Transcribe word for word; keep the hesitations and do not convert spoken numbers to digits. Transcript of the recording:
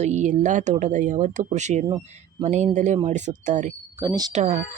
ಈ ಎಲ್ಲ ತೋಟದ ಯಾವತ್ತೂ ಕೃಷಿಯನ್ನು ಮನೆಯಿಂದಲೇ ಮಾಡಿಸುತ್ತಾರೆ. ಕನಿಷ್ಠ.